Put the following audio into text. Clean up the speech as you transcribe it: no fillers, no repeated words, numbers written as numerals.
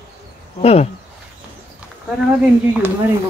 Kata ka gin jojur maringo.